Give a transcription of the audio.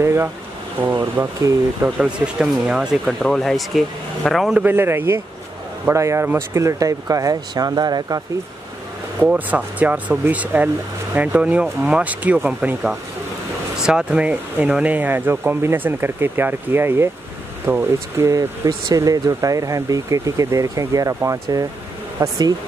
देगा। और बाकी टोटल सिस्टम यहाँ से कंट्रोल है इसके। राउंड बेलर है ये, बड़ा यार मस्कुलर टाइप का है, शानदार है काफ़ी। कोर्सा 420L Antonio मास्कियो company का, साथ में इन्होंने जो कॉम्बिनेशन करके तैयार किया है ये। तो इसके पिछले जो टायर हैं BKT के दे रखे हैं 11 5 80।